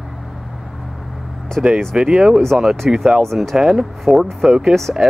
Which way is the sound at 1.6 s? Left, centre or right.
Right.